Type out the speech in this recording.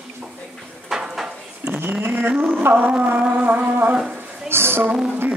You are so beautiful.